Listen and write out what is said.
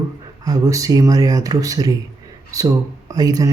ಹಾಗೂ ಸೀಮರೇ ಆದರೂ ಸರಿ. ಸೊ ಐದನೇ.